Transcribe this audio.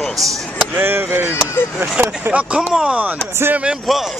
Yeah, baby. Oh, come on! Tim Impulse.